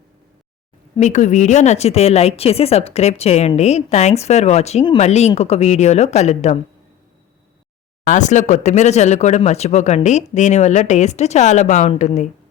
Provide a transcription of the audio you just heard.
మీకు వీడియో నచ్చితే లైక్ చేసి సబ్స్క్రైబ్ చేయండి. Thanks for watching. మళ్ళీ ఇంకొక వీడియోలో కలుద్దాం. లాస్ట్లో కొత్తిమీర చల్లుకోవడం మర్చిపోకండి. దీనివల్ల టేస్ట్ చాలా బాగుంటుంది.